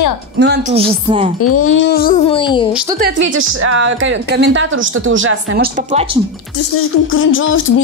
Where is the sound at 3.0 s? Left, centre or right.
Right.